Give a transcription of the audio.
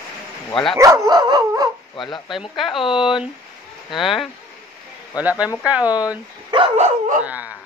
Wala pa. Wala pa mukaon. Ha? Wala pa mukaon. Ah.